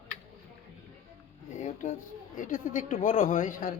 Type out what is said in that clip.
এটা যদি একটু বড় হয়, সাড়ে।